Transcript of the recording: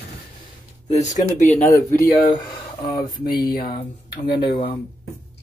There's going to be another video of me. I'm going to